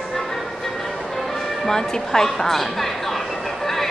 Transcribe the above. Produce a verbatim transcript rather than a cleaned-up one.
Monty Python.